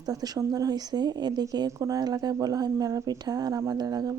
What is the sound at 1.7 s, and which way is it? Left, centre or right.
Speech, right.